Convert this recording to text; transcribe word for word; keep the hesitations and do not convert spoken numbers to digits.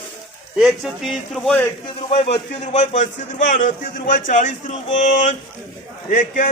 एकशे तीस रुपये, एकतीस रुपये, बत्तीस रुपये, पस्तीस रुपये, अडतीस रुपये, चाळीस रुपये, एक.